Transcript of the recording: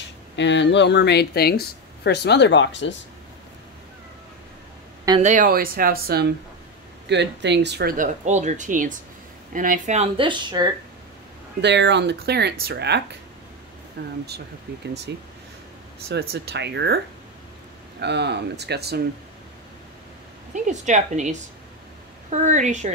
and Little Mermaid things for some other boxes. And they always have some good things for the older teens. And I found this shirt there on the clearance rack. So I hope you can see. So it's a tiger. It's got some, I think it's Japanese. Pretty sure.